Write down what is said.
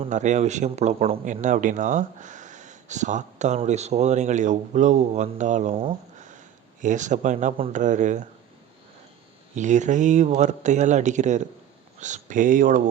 நிறையா விஷயம் புலப்படும். என்ன அப்படின்னா, சாத்தானுடைய சோதனைகள் எவ்வளவு வந்தாலும் ஏசப்பா என்ன பண்ணுறாரு? இறை வார்த்தையால் அடிக்கிறாரு. பேயோட.